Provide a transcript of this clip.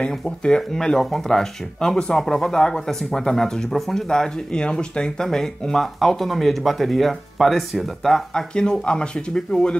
Por ter um melhor contraste. Ambos são à prova d'água até 50 metros de profundidade e ambos têm também uma autonomia de bateria parecida, tá? Aqui no Amazfit Bip U ele